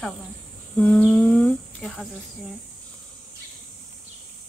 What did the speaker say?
多分。うーん。ってはずですね。